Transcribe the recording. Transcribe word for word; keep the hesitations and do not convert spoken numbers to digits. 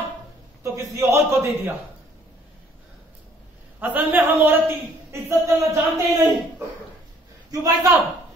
तो किसी और को दे दिया। असल में हम औरत की इज्जत करना जानते ही नहीं। क्यों भाई साहब?